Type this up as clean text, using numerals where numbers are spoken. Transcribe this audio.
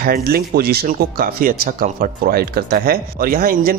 Handling position को काफी अच्छा कंफर्ट प्रोवाइड करता है। और यहाँ इंजन।